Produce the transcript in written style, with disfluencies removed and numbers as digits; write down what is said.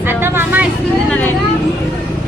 आता मामा आईस्क्रीम देणार आहे.